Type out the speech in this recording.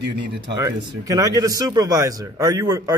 Do you need to talk to a supervisor? Can I get a supervisor? Are you